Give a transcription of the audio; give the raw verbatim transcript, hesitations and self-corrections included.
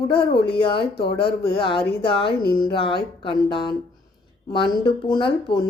சுடரொளியாய்த் தொடர்வு அரிதாய் நின்றாய்க் கண்டான். மண்டு புனல் பொன்.